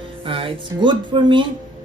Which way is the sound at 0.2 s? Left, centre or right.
Right.